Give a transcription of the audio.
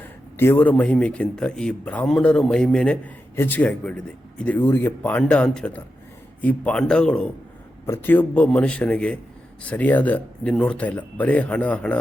ದೇವರ ಮಹಿಮೆಗಿಂತ ಈ ಬ್ರಾಹ್ಮಣರ ಮಹಿಮೆನೇ ಹೆಚ್ಚಿಗೆ ಆಗಿಬಿಟ್ಟಿದೆ. ಇದು ಇವರಿಗೆ ಪಾಂಡ ಅಂತ ಹೇಳ್ತಾರೆ. ಈ ಪಾಂಡಗಳು ಪ್ರತಿಯೊಬ್ಬ ಮನುಷ್ಯನಿಗೆ ಸರಿಯಾದ ಇದನ್ನು ನೋಡ್ತಾ ಇಲ್ಲ, ಬರೇ ಹಣ ಹಣ.